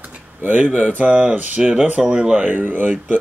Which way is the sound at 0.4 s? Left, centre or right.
Right.